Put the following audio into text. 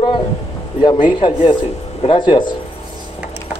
Y a mi hija Jessie. Gracias.